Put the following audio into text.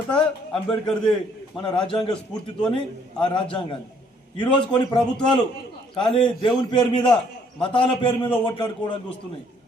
అంబేద్కర్ది మన రాజ్యాంగ స్ఫూర్తితోని ఆ రాజ్యాంగాన్ని ఈరోజు కొన్ని ప్రభుత్వాలు ఖాళీ దేవుని పేరు మీద, మతాల పేరు మీద ఓట్లాడుకోవడానికి వస్తున్నాయి.